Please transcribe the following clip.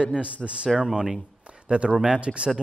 Witnessed the ceremony that the romantic said to